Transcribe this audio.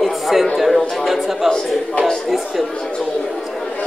Its center, and that's about this film.